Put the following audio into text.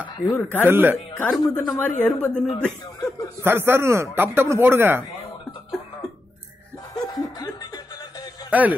இவரு கரும்பு தின்ன மாதிரி எறும்பு தின்னுட்டு. Sir sir dub டப்னு போடுங்க.